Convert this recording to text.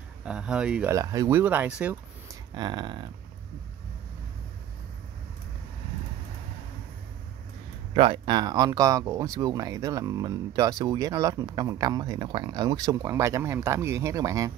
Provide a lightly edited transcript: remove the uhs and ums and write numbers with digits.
Hơi gọi là hơi quýu tay xíu. Rồi on core của CPU này, tức là mình cho CPU Z nó load 100% thì nó khoảng ở mức xung khoảng 3.28 GHz các bạn ha.